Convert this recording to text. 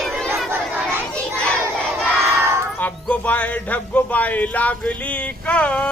अग्गो bye ढग्गो bye लागली.